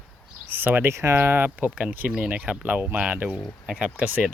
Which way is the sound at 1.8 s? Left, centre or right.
Right.